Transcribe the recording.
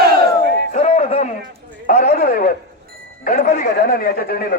सर्वप्रथम आराध्य दैवत गणपती गजानन याच्या चरणी.